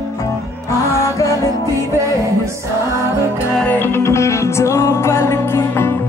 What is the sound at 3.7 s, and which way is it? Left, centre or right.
Music, left.